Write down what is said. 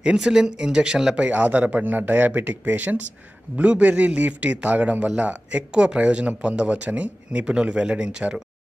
Insulin ఇంజెక్షన్లపై ఆధారపడిన diabetic patients blueberry leaf tea తాగడం వల్ల ఎక్కువ ప్రయోజనం పొందవచ్చని నిపుణులు వెల్లడించారు.